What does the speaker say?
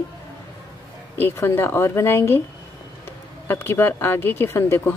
एक फंदा और बनाएंगे। अब की बार आगे के फंदे को।